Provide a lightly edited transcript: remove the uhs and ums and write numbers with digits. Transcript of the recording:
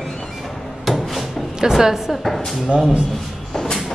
कसं असं? लहान असतं.